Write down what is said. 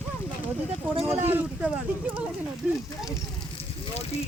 নদীতে পড়ে গেলে আর উঠতে পারবে। নদী।